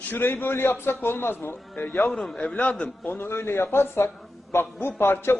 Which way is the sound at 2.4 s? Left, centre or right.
Left.